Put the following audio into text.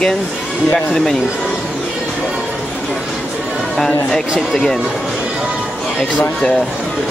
Again, back to the menu. And exit again. Exit.